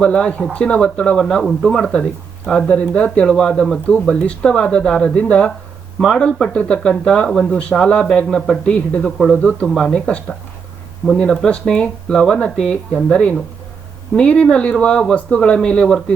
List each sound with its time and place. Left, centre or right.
0.0 s speech: centre
9.6 s speech: centre
9.9 s speech: centre